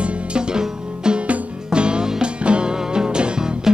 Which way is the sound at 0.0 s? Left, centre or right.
Right.